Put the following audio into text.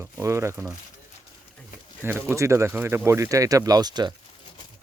ওভাবে রাখো না। এটা কুচিটা দেখো, এটা বডিটা, এটা ব্লাউজটা।